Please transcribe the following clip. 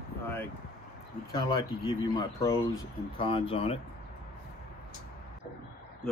I would kind of like to give you my pros and cons on it. The